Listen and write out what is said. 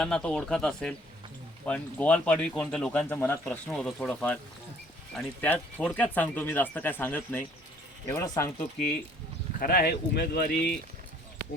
त्यांना तो ओळखत असेल, पण गोवाल पाडवी कोणत्या लोकांच्या मनात प्रश्न होतो थोडाफार, आणि त्यात थोडक्यात सांगतो मी, जास्त काय सांगत नाही. एवढंच सांगतो की खरं आहे उमेदवारी.